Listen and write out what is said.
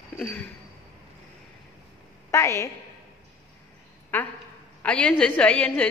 ตาเอ๋ อ่ะ เอายืนสวยๆ ยืน